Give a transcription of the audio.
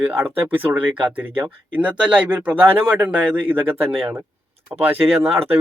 അടുത്ത എപ്പിസോഡിലേക്ക് കാത്തിരിക്കാം. ഇന്നത്തെ ലൈവിൽ പ്രധാനമായിട്ടുണ്ടായത് ഇതൊക്കെ തന്നെയാണ്. അപ്പോൾ ശരി, എന്നാൽ അടുത്ത.